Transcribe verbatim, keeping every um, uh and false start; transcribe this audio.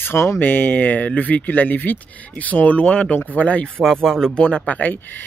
Mais le véhicule allait vite, ils sont au loin, donc voilà, il faut avoir le bon appareil.